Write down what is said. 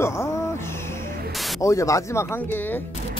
아씨. 이제 마지막 한 개.